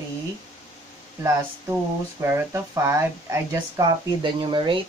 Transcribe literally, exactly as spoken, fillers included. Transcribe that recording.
Plus two square root of five. I just copied the numerator.